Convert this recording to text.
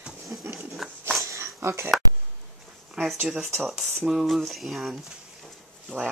Okay. I just do this till it's smooth and